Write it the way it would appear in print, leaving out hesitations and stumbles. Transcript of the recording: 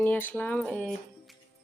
নিয়ে আসলাম এই।